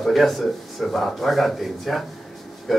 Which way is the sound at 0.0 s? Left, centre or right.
Centre.